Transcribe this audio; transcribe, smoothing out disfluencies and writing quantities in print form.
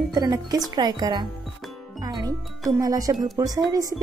तर नक्कीच ट्राय करा. आणि तुम्हाला अशा भरपूर साऱ्या रेसिपी.